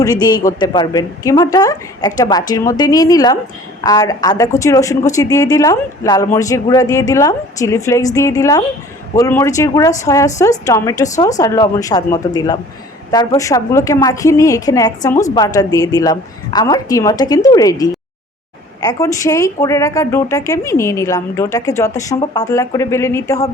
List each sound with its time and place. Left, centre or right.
0.0 s a woman's voice: centre